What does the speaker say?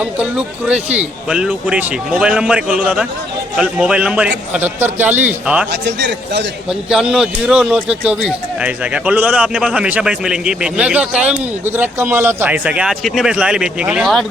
हम Kallu Qureshi. Kallu Qureshi. Mobile number है कल्लू दादा? कल मोबाइल नंबर है? 7840 950 924. ऐसा क्या कल्लू दादा, अपने पास हमेशा भैंस मिलेंगी बेचने के हमेशा कायम गुजरात का माल आता. लिए? ऐसा क्या? आज कितने भैंस लाए बेचने के लिए? आठ.